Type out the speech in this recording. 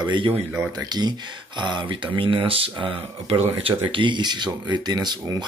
Cabello y lávate aquí, vitaminas, perdón, échate aquí, y si tienes un